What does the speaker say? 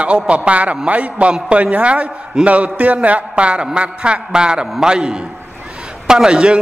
ឧបបារមីបំពេញហើយនៅទានបរមត្ថបារមី។ ប៉ុន្តែយើង